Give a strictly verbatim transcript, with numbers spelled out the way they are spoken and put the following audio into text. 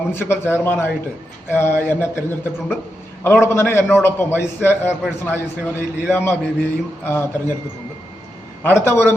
Municipal ചെയർമാനായിട്ട് ആ, എന്നെ തിരഞ്ഞെടുത്തിട്ടുണ്ട്. അതോടൊപ്പം തന്നെ എന്നോടൊപ്പം വൈസ് ചെയർപേഴ്സണായി ശ്രീമതി ലീലാമ്മ ബേബിയെയും ആ, തിരഞ്ഞെടുത്തിട്ടുണ്ട്. അടുത്ത ഒരു.